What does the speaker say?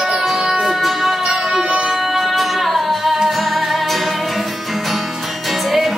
Take